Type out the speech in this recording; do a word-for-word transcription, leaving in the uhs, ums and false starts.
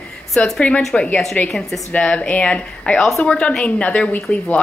So that's pretty much what yesterday consisted of. And I also worked on another weekly vlog.